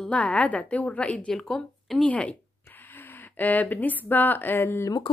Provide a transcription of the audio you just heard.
الله عاد عطيو الرأي ديالكم النهائي. بالنسبة للمكون.